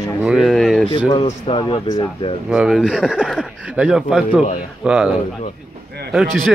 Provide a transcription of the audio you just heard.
Che va allo stadio a vedere il derby. Va a vedere. L'hai già fatto? Guarda. Non ci sei.